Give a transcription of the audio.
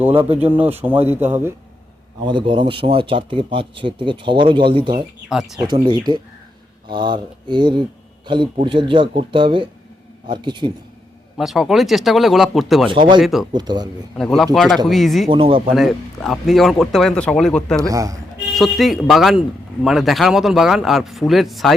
গোলাপের জন্য সময় দিতে হবে। আমাদের গরমের সময় 4 থেকে 5, 6 থেকে 6 বারও জল দিতে হয়। প্রচণ্ড হিটে। আর এর খালি পরিচর্যা করতে হবে, আর কিছুই না। মানে সকলেই চেষ্টা করলে গোলাপ করতে পারে, সবাই তো করতে পারবে। মানে গোলাপ করাটা খুবই ইজি, কোনো ব্যাপার মানে আপনি যখন করতে পারেন তো সকলেই করতে পারবে। হ্যাঁ। সত্যি বাগান মানে দেখার মতন বাগান, আর ফুলের সাইজ।